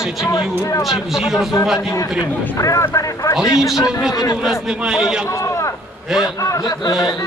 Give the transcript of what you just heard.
Чим її розвивати і утримувати. Але іншого виходу у нас немає, як.